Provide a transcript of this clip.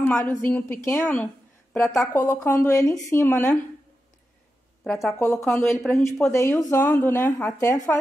Armáriozinho pequeno pra tá colocando ele em cima, né? Pra tá colocando ele pra gente poder ir usando, né? Até